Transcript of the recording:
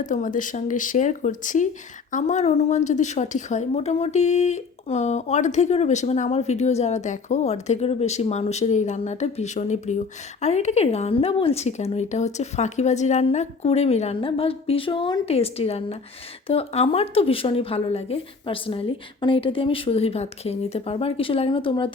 তোমাদের সঙ্গে শেয়ার করছি। আমার অনুমান যদি সঠিক হয়, মোটামুটি অর্ধেকেরও বেশি, মানে আমার ভিডিও যারা দেখো অর্ধেকেরও বেশি মানুষের এই রান্নাটা ভীষণই প্রিয়। আর এটাকে রান্না বলছি কেন, এটা হচ্ছে ফাঁকিবাজি রান্না, কুড়েমি রান্না বা ভীষণ টেস্টি রান্না। তো আমার তো ভীষণই ভালো লাগে পার্সোনালি, মানে এটা দিয়ে আমি শুধুই ভাত খেয়ে নিতে পারবো, আর কিছু লাগে না। তোমরা।